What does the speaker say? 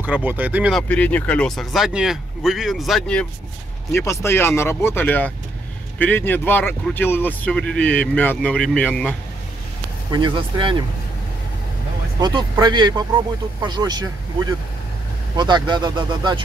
Работает именно в передних колесах. Задние не постоянно работали, а передние два крутилось все время одновременно. Мы не застрянем. Давай. Вот тут правее попробуй, тут пожестче будет. Вот так, да-да-да-да-да.